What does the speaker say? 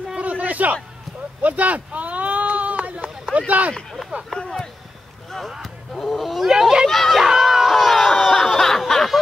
Put the pressure. Well done. Oh, I love that. Well done. Yeah.